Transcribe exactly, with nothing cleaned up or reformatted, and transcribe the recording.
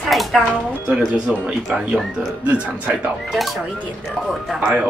菜刀，这个就是我们一般用的日常菜刀，比较小一点的火刀。还有。